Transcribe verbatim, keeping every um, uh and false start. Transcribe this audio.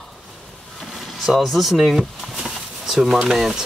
So I was listening to my man.